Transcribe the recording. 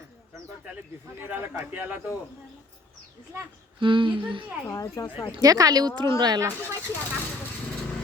शंकर, त्याला दिसून नाही राहिला, काठी आला तो. हे खाली उतरून राहिला.